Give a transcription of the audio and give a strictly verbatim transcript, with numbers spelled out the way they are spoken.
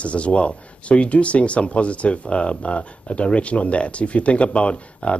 As well. So you do see some positive uh, uh, direction on that. If you think about uh,